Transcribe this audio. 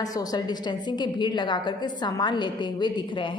Social distancing के भीड़ लगा करके सामान लेते हुए दिख रहे हैं।